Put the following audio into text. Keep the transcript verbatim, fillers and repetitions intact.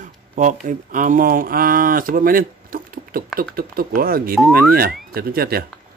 Pop It Among Us. Coba mainin. Tuk tuk tuk tuk tuk tuk. Wah, gini mainnya ya. Pencet-pencet ya.